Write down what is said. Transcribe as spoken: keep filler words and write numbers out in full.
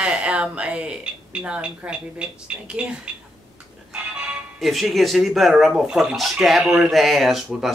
I am a non-crappy bitch. Thank you. If she gets any better, I'm gonna fucking stab her in the ass with my